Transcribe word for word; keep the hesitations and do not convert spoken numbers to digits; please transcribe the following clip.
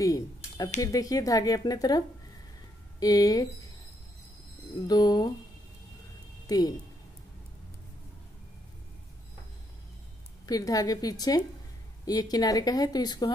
तीन। अब फिर देखिए धागे अपने तरफ, एक दो तीन, फिर धागे पीछे, ये किनारे का है तो इसको हम।